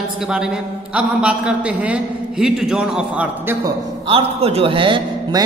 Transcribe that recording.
के बारे में। अब हम बात करते हैं heat zone of earth. देखो अर्थ को जो है।